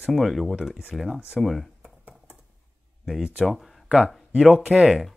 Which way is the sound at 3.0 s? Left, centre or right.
Centre.